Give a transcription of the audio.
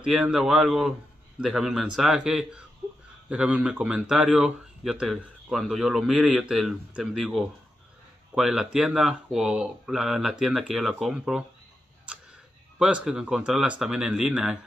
Tienda o algo, déjame un mensaje, déjame un comentario. Cuando yo lo mire, yo te digo cuál es la tienda o la tienda que yo la compro. Puedes encontrarlas también en línea.